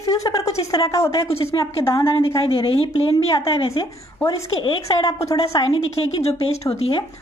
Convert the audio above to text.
Fuse paper कुछ इस तरह का होता है, कुछ इसमें आपके दाने दाने दिखाई दे रहे हैं, प्लेन भी आता है वैसे, और इसके एक साइड आपको थोड़ा शाइनी दिखेगी जो पेस्ट होती है।